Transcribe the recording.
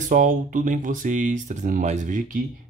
Pessoal, tudo bem com vocês? Trazendo mais um vídeo aqui.